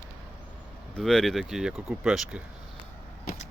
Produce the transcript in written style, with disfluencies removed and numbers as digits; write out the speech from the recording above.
Двері такі, як у купешки.